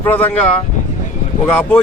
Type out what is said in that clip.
ప్రదంగా ఒక.